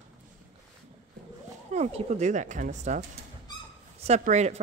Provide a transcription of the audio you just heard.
Well, people do that kind of stuff. Separate it from